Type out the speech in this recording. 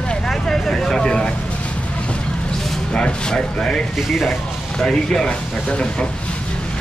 来，这个小姐来，来来来，弟弟来，来鱼饺来，来这两块。